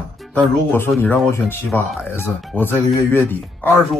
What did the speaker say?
但如果说你让我选78S，我这个月月底25。